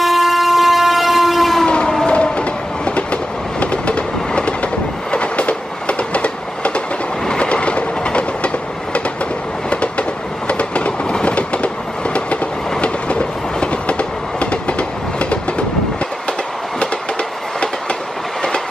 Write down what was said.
(no speech)